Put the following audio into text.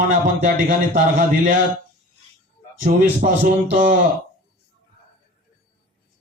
आपण त्या ठिकाणी तारखा दिल्यात. 24 पासून तर.